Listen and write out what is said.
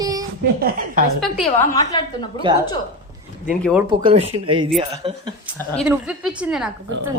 Respect ఇవ్వా మాట్లాడుతున్నప్పుడు? కూర్చో. దీనికి ఎవడు పొక్కలు పెట్టిండు? ఇది. ఇది నువ్వు ఇప్పించింది నాకు గుర్తుంది.